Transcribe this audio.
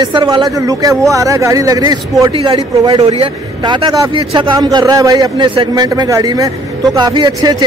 वाला जो लुक है वो आ रहा है, गाड़ी लग रही है स्पोर्टी गाड़ी प्रोवाइड हो रही है। टाटा काफी अच्छा काम कर रहा है भाई अपने सेगमेंट में गाड़ी में, तो काफी अच्छे।